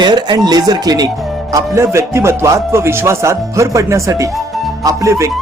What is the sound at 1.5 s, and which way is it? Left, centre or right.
Speech, centre.